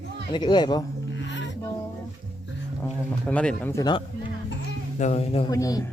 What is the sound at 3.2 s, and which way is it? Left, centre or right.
Speech, centre.